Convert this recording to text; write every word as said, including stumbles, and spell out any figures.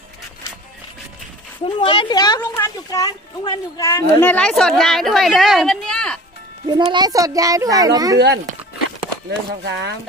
คุณหมวยเดี๋ยว ลุงพันธุ์อยู่กลางลุงพันธุ์อยู่กลาง อยู่ในไลฟ์สดยายด้วยเด้อ วันเนี้ย อยู่ในไลฟ์สดยายด้วย ดาวลม นะ เดือนหนึ่งสองสาม